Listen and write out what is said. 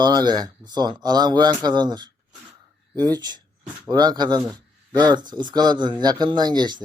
Ona göre. Bu son. Alan vuran kazanır. 3. Vuran kazanır. 4. Iskaladın. Yakından geçti.